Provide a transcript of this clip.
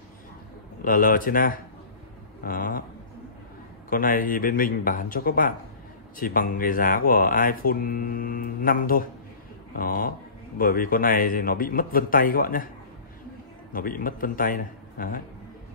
LL trên A. Đó. Con này thì bên mình bán cho các bạn chỉ bằng cái giá của iPhone 5 thôi. Đó. Bởi vì con này thì nó bị mất vân tay các bạn nhé. Nó bị mất vân tay này. Đấy.